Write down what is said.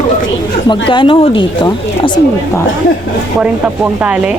Magkano ho dito? Asan yung pa? 40 po ang tali.